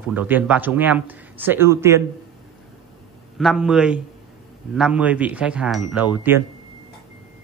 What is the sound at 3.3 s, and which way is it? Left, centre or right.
Speech, centre.